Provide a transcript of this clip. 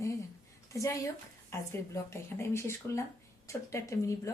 তো যাই হোক, আজকের ব্লগটা এখানে আমি শেষ করলাম, ছোট্ট একটা মিনি ব্লগ।